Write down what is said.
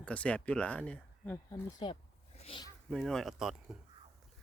ก็แซ่บอยู่ล่ะเนี่ย อืมอันนี้แซ่บ น้อยๆเอาตอด